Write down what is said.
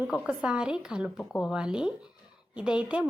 ఇంకొకసారి కలుపుకోవాలి. ఇదైతే.